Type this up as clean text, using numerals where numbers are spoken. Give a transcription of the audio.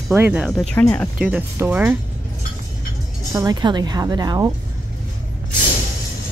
Display though, they're trying to updo the store. I like how they have it out.